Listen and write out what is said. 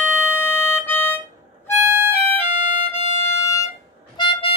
(no speech)